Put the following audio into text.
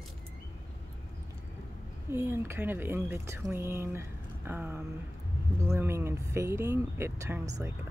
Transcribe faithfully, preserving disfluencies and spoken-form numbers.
And kind of in between um, blooming and fading, it turns like